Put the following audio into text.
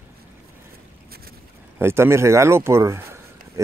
Ahí está mi regalo por